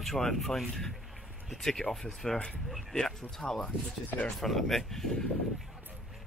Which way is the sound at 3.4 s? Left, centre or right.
Centre.